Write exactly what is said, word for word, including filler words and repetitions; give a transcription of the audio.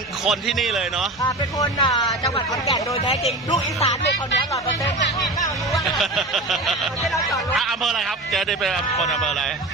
คนที่นี่เลยเนาะ อ่าเป็นคนอ่าจังหวัดขอนแก่นโดยแท้จริง ลูกอีสานลูกข้าวเหนียวร้อยเปอร์เซ็นต์ที่เราจอดรถ อ่ะอำเภออะไรครับเจ๊ได้เป็นคนอำเภออะไร